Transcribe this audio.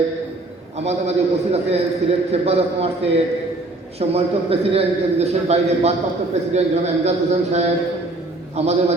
আমাদের মাঝে উপস্থিত আছেন সিলেট চেম্বার অফ কমার্সের সম্মানিত প্রেসিডেন্ট, দেশের বাইরে ভারপ্রাপ্ত প্রেসিডেন্ট জনাব এমদাদ হোসেন সাহেব আমাদের মাঝে।